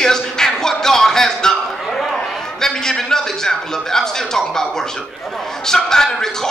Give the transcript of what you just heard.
And what God has done. Let me give you another example of that. I'm still talking about worship. Somebody recorded.